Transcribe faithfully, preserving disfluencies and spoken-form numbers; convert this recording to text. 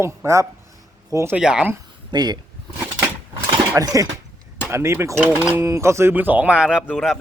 นะครับ โครงสยามนี่ อันนี้ อันนี้เป็นโครงเขาซื้อมือสองมานะครับดูนะครับ